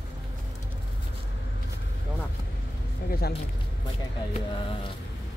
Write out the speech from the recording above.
Đâu nào? Mấy cây xanh. Mấy cái cây.